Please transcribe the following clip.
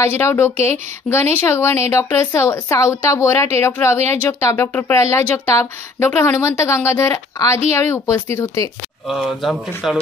Bajirao Doke, Ganesh Hagawane, doctor Savta Borate, doctor Avinash Jagtap, doctor Pralhad Jagtap, doctor Hanumant Gangadhar आदी यावेळी उपस्थित होते. जामखेड तालुका.